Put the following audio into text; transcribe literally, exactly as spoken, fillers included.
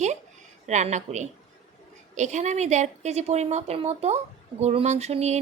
রান্না করি। এখানে আমি দেড় কেজি পরিমাপের মতো গরুর মাংস নিয়ে।